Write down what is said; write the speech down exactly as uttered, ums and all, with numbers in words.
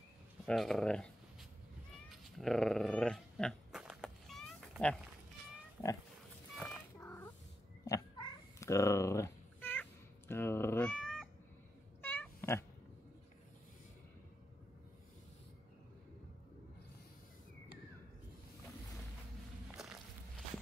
R. R. Ah. Ah. Ah. Ah. R. R. Ah.